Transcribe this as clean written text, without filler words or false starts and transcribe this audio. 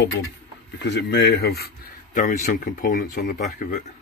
Problem, because it may have damaged some components on the back of it.